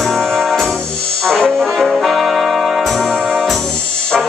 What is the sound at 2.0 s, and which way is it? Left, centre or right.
Music, centre.